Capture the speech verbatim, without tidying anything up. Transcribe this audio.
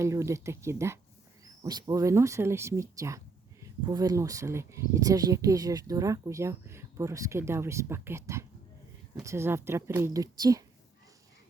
Люди такі, да? Ось повиносили сміття, повиносили. І це ж який же ж дурак узяв, порозкидав із пакета. Оце завтра прийдуть ті.